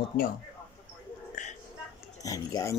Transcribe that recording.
Nyo. Higaan.